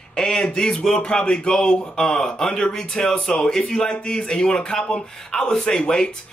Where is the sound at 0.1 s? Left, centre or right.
Centre.